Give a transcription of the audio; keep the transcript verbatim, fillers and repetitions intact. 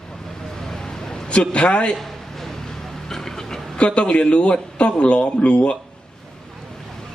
สุดท้าย ก็ต้องเรียนรู้ว่าต้องล้อมรั้ว